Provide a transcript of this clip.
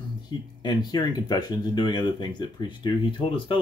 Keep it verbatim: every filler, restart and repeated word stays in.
He, and hearing confessions and doing other things that priests do, he told his fellow